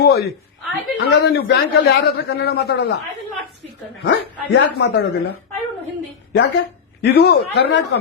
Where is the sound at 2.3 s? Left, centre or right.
Left.